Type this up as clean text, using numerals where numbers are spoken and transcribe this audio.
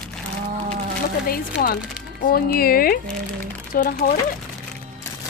Oh. Look at these one. All new. Pretty. Do you want to hold it?